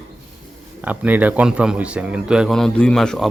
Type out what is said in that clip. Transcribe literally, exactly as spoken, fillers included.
আপনি এটা কনফার্ম হয়েছেন, কিন্তু এখনও দুই মাস।